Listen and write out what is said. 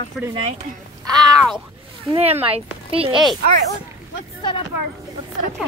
For tonight. Ow! Man, my feet ache. All right, let's set up.